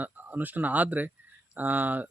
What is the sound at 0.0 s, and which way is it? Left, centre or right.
Speech, right.